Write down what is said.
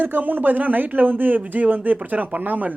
இதற்கு முன் பார்த்தீங்கன்னா நைட்டில் வந்து விஜய் வந்து பிரச்சாரம் பண்ணாமல்.